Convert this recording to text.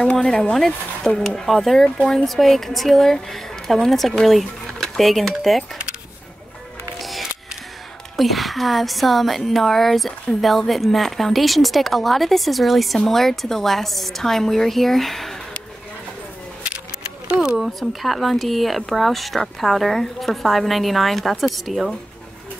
I wanted the other Born This Way concealer, that one that's like really big and thick. We have some NARS Velvet Matte Foundation Stick. A lot of this is really similar to the last time we were here. Ooh, some Kat Von D Brow Struck Powder for $5.99. That's a steal.